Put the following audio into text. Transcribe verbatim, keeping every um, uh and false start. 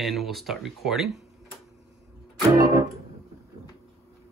And we'll start recording.